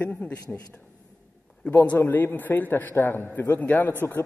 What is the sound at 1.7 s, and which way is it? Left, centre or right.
A man's voice, left.